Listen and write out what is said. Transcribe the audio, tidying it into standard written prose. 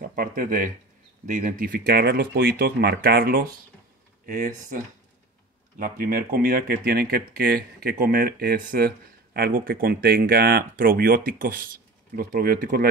Aparte de identificar a los pollitos, marcarlos, es la primera comida que tienen que comer es algo que contenga probióticos. Los probióticos.